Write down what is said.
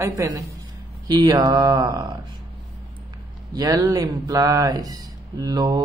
అయిపోయింది. Here L implies లో.